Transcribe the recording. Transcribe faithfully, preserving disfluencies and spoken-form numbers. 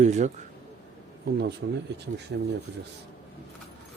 Kuruyacak. Ondan sonra ekim işlemini yapacağız.